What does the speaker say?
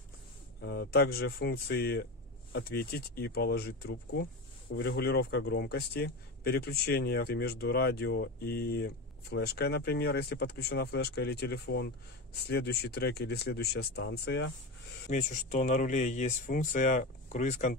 Также функции ответить и положить трубку, регулировка громкости, переключение между радио и флешкой, например, если подключена флешка или телефон, следующий трек или следующая станция. Отмечу, что на руле есть функция круиз.